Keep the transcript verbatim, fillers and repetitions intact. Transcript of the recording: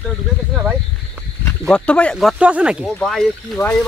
গর্ত ভাই, গর্ত আছে নাকি? ও ভাই, কি ভাই।